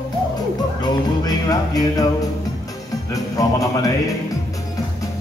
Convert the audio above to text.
Go moving round, you know, the promenade.